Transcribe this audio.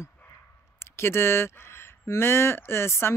Kiedy my sami